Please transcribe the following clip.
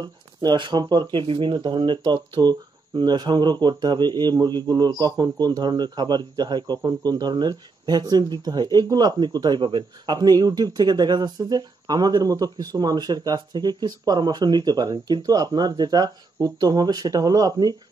সম্পর্কে বিভিন্ন ধরনের তথ্য সংগ্রহ করতে হবে। এই মুরগিগুলোর কখন কোন ধরনের খাবার দিতে হয়, কখন কোন ধরনের ভ্যাকসিন দিতে হয়, এগুলো আপনি কোথায় পাবেন? আপনি ইউটিউব থেকে দেখা যাচ্ছে যে আমাদের মতো কিছু মানুষের কাছ থেকে কিছু পরামর্শ নিতে পারেন, কিন্তু আপনার যেটা উত্তম হবে সেটা হলো আপনি